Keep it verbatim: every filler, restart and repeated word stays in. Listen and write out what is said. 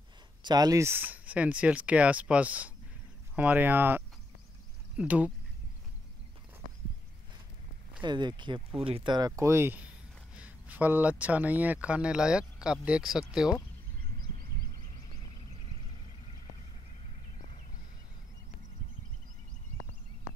चालीस सेल्सियस के आसपास हमारे यहाँ धूप। ये देखिए पूरी तरह कोई फल अच्छा नहीं है खाने लायक, आप देख सकते हो।